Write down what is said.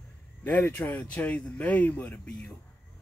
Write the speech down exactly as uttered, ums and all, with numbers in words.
Now they're trying to change the name of the bill.